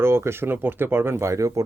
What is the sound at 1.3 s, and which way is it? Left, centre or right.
Speech, right.